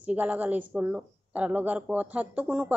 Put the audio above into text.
গালাগালিজ করলো, তারা লগে আর কথা তো কোনো।